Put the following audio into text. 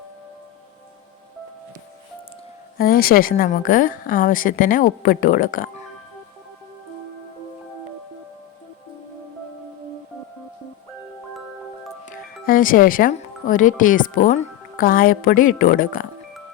അതിനുശേഷം നമുക്ക് ആവശ്യത്തിന് ഉപ്പിട്ട് കൊടുക്കാം. അതിനുശേഷം 1 ടീസ്പൂൺ കായപ്പൊടി ഇട്ട് കൊടുക്കാം.